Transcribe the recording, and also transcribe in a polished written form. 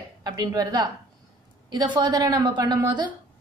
அப்படின்ட்டு வருதா? இதை ஃபர்தராக நம்ம பண்ணும்போது.